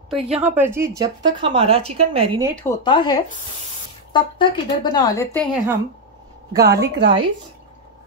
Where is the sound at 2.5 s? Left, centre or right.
Centre.